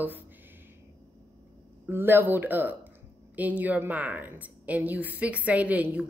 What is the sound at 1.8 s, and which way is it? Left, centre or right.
A woman's voice, right.